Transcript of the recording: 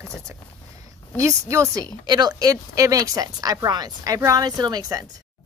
Because it's a, you'll see. It makes sense. I promise. I promise it'll make sense.